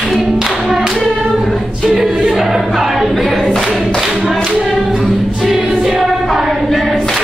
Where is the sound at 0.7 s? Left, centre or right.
Centre.